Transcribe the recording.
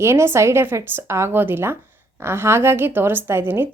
ಏನೇ side effects ಆಗೋದಿಲ್ಲ. ಹಾಗಾಗಿ ತೋರಿಸ್ತಾ ಇದ್ದೀನಿ.